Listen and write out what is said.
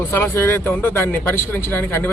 సమస్య ఏదైతే ఉందో దాన్ని పరిష్కరించడానికి అన్ని.